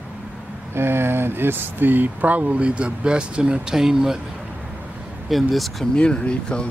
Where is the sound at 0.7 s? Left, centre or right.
Right; by 4.2 s centre.